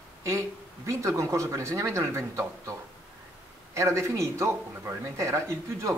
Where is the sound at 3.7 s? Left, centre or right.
Right.